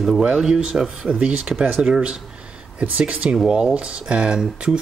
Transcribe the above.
The values of these capacitors at 16 volts and